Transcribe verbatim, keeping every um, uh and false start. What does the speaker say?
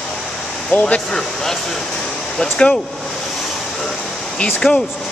Hold it. Let's go. East Coast.